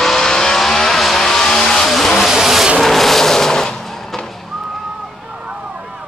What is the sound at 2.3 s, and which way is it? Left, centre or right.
Vehicle, centre.